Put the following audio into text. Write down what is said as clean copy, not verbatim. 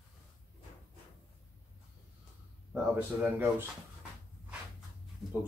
That obviously then goes and plugs.